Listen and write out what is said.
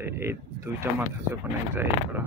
এই দুইটা মাথা যখন এক জায়গায় করা।